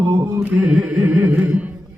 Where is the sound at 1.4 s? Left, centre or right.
Right.